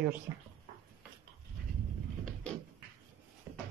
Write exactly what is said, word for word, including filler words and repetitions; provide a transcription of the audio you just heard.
Остаешься.